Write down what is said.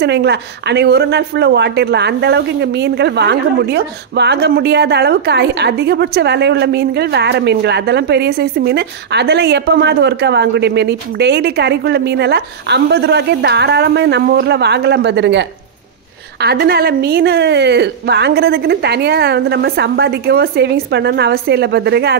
வைங்களேன், அன்னைக்கு ஒரு நாள் ஃபுல்லாக ஓட்டிடலாம். அந்த அளவுக்கு இங்கே மீன்கள் வாங்க முடியும். வாங்க முடியாத அளவுக்கு அதிகபட்ச விலையுள்ள மீன்கள் வேறு மீன்கள். அதெல்லாம் பெரிய சைஸ் மீன், அதெல்லாம் எப்போமாவது ஒருக்கா வாங்கக்கூடிய மீன். இப்போ டெய்லி கறிக்குள்ள மீனெல்லாம் 50 ரூபாய்க்கே தாராளமாக நம்ம ஊரில் வாங்கலாம் பார்த்துருங்க. அதனால மீன் வாங்குறதுக்குன்னு தனியாக வந்து நம்ம சம்பாதிக்கவோ சேவிங்ஸ் பண்ணணும்னு அவசியம் இல்லை பார்த்துருங்க.